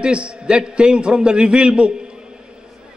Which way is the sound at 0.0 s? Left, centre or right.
Right.